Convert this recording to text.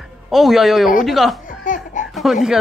어우, 야야야, 어디가? 어디가?